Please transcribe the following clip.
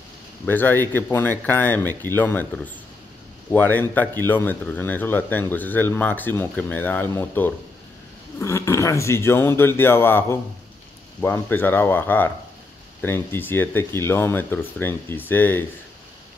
¿Ves ahí que pone km, kilómetros? 40 kilómetros, en eso la tengo. Ese es el máximo que me da el motor. Si yo hundo el de abajo, voy a empezar a bajar. 37 kilómetros, 36.